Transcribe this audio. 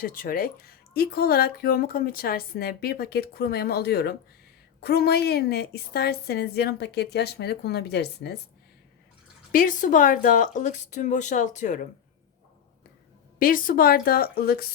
Çörek. İlk olarak yoğurma kabım içerisine bir paket kuru mayamı alıyorum. Kuru maya yerine isterseniz yarım paket yaş maya da kullanabilirsiniz. Bir su bardağı ılık sütümü boşaltıyorum. Bir su bardağı ılık